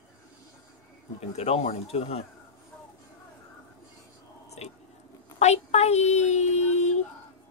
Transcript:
You've been good all morning too, huh? Say bye-bye.